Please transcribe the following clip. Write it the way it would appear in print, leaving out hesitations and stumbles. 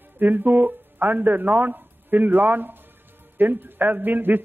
into and non in lawn ends has been.